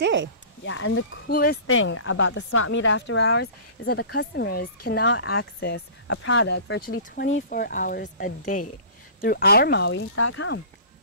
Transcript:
Day. Yeah, and the coolest thing about the Swap Meet After Hours is that the customers can now access a product virtually 24 hours a day through ourmaui.com.